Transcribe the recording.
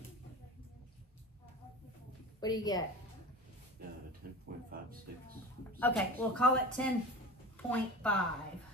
What do you get? 10.56. Okay, we'll call it 10.5.